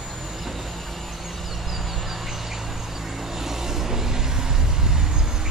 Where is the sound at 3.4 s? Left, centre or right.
Centre.